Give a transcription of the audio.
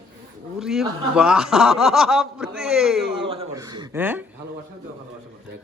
ওরে বাপ রে, হ্যাঁ। ভালোবাসা।